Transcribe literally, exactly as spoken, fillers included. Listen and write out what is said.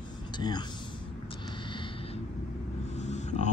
Damn.